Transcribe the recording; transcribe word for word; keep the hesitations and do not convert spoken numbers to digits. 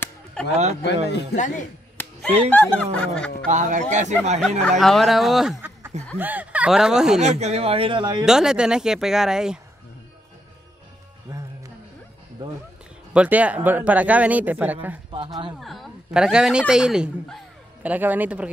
Cuatro. Cinco. A ver qué se imagina la Ahora vos. Ahora vos, Ili. ¿Qué se imagina la Ili? Dos le tenés que pegar a ella. Dos. Voltea, vol- para acá venite, para acá. Para acá venite, Ili. Para acá venite porque.